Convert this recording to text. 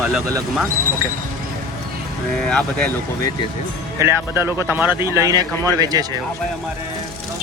અલગ અલગમાં. અને આ બધા લોકો વેચે છે. એટલે આ બધા લોકો તમારાથી લઈને ખમણ વેચે છે? આ ભાઈ અમારે.